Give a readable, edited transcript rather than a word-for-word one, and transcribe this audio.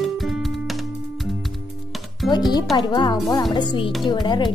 അപ്പോൾ ഈ പരുവമാകുമ്പോൾ നമ്മുടെ സ്വീറ്റ് ഇവിടെ റെഡി.